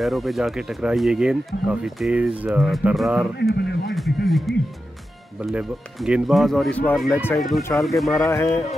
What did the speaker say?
पैरों पे जाके टकराई ये गेंद, काफी तेज तर्रार बल्ले गेंदबाज और इस बार लेग साइड पे उछाल के मारा है।